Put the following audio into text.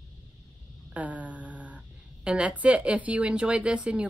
And that's it. If you enjoyed this and you